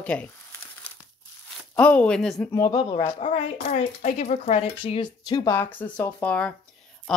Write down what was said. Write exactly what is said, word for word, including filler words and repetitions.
Okay. Oh, and there's more bubble wrap. All right, all right. I give her credit. She used two boxes so far.